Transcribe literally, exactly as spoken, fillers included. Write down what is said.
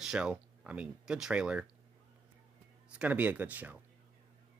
Show. I mean, good trailer. It's gonna be a good show.